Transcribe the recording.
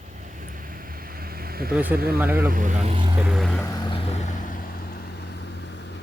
ഈ പ്രദേശത്തിൽ മലകൾ പോലാണ് ഈ ചെടികളെല്ലാം.